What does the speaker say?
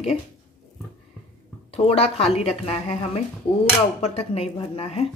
थोड़ा खाली रखना है हमें, पूरा ऊपर तक नहीं भरना है।